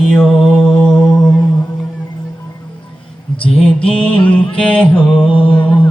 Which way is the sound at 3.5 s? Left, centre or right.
Centre.